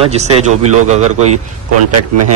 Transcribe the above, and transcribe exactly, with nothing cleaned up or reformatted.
जिससे जो भी लोग अगर कोई कांटेक्ट में है।